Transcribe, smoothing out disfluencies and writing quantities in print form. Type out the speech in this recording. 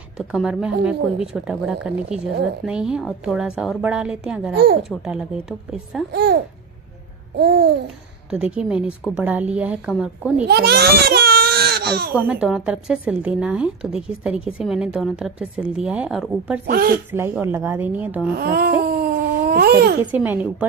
तो कमर में हमें कोई भी छोटा बड़ा करने की ज़रूरत नहीं है और थोड़ा सा और बढ़ा लेते हैं अगर आपको छोटा लगे तो हिस्सा। तो देखिए मैंने इसको बढ़ा लिया है कमर को, नीचे वाले को, और इसको हमें दोनों तरफ से सिल देना है। तो देखिए इस तरीके से मैंने दोनों तरफ से सिल दिया है और ऊपर से एक एक सिलाई और लगा देनी है दोनों तरफ से। इस तरीके से मैंने ऊपर।